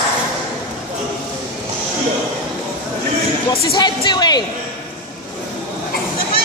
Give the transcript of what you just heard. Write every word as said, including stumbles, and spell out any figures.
What's his head doing?